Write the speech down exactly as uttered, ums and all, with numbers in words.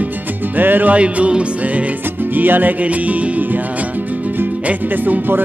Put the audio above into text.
Pero hay luces y alegría. Este es un